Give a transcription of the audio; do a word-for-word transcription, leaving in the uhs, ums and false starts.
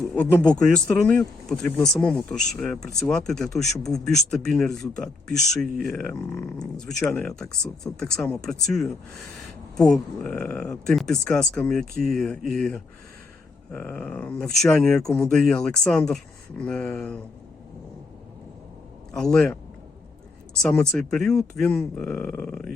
Однобокої сторони потрібно самому тож е, працювати для того, щоб був більш стабільний результат. Більший, ем, звичайно, я так, с- так само працюю по е, тим підсказкам, які і е, навчанню, якому дає Олександр. Е, Але саме цей період він е,